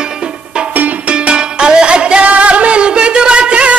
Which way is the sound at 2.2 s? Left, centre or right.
Right.